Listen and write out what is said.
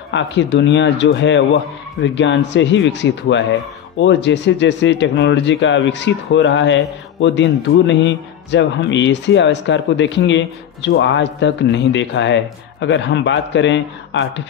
आखिर दुनिया जो है वह विज्ञान से ही विकसित हुआ है और जैसे जैसे टेक्नोलॉजी का विकसित हो रहा है वो दिन दूर नहीं जब हम ऐसे आविष्कार को देखेंगे जो आज तक नहीं देखा है। अगर हम बात करें।